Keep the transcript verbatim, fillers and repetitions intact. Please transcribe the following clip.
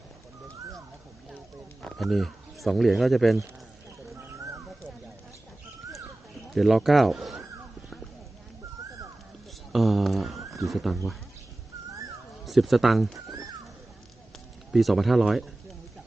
อันนี้สองเหรียญก็จะเป็น เหรียญรอเก้า เอ่อกี่สตางค์วะ สิบสตางค์ ปีสองพันห้าร้อย